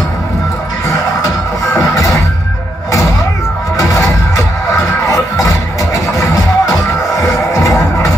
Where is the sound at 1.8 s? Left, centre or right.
Left.